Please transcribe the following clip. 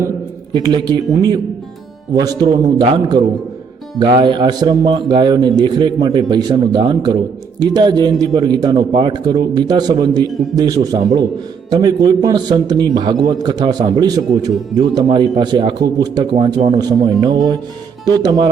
એટલે કે ઊની વસ્ત્રોનું દાન કરો. ગાય આશ્રમમાં ગાયોને દેખરેખ માટે પૈસાનું દાન કરો. ગીતા જયંતિ પર ગીતાનો પાઠ કરો. ગીતા સંબંધી ઉપદેશો સાંભળો. તમે કોઈ પણ સંતની ભાગવત કથા સાંભળી શકો છો. જો તમારી પાસે આખું પુસ્તક વાંચવાનો સમય ન હોય તો તમારા